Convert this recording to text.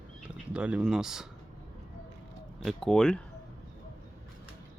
Так, далі у нас Еколь.